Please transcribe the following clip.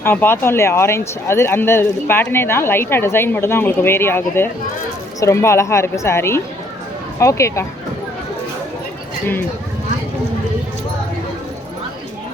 நம்ம பார்த்தோம் இல்லையா ஆரஞ்சு, அது அந்த பேட்டர்னே தான். லைட்டாக டிசைன் மட்டும் தான் உங்களுக்கு வேரி ஆகுது. ஸோ ரொம்ப அழகாக இருக்குது சாரீ. ஓகேக்கா. ம்.